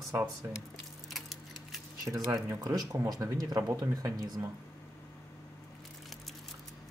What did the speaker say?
Фиксации. Через заднюю крышку можно видеть работу механизма.